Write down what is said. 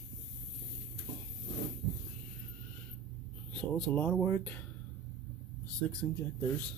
So it's a lot of work. 6 injectors.